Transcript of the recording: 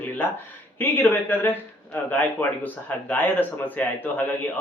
ಇರಲಿಲ್ಲ. ಹೀಗಿರಬೇಕಾದ್ರೆ ಗಾಯಕ್ವಾಡಿಗೂ ಸಹ ಗಾಯದ ಸಮಸ್ಯೆ ಆಯಿತು. ಹಾಗಾಗಿ.